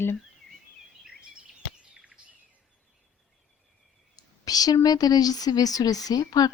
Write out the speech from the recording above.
Pişirme derecesi ve süresi farklı.